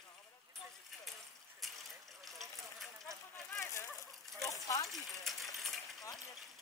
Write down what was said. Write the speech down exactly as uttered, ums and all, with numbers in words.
Wo fahren die denn?